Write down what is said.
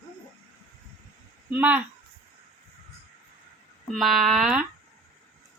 মা, মা।